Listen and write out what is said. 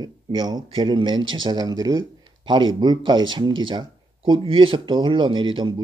궤를 맨 제사장들의 발이 물가에 잠기자 곧 위에서부터 흘러내리던